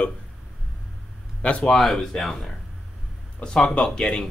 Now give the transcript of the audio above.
That's why I was down there. Let's talk about getting